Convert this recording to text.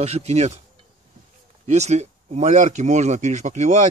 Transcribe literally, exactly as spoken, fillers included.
Ошибки нет. Если в малярке можно перешпаклевать,